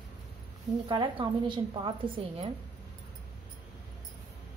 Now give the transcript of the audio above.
நீங்கள் colour combination பார்த்து செய்யுங்க.